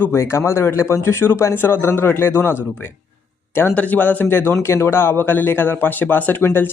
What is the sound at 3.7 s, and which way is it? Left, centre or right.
Speech, left.